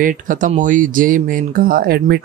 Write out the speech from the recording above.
Wait खत्म हुई JEE main का एडमिट।